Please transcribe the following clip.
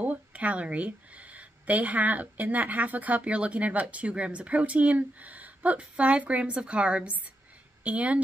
Calorie. They have, in that half a cup, you're looking at about 2 grams of protein, about 5 grams of carbs, and